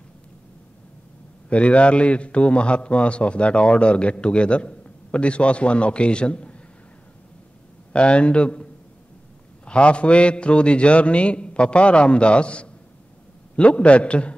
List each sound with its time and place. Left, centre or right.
1.5 s a man's voice: left
7.9 s a man's voice: left
9.7 s a man's voice: left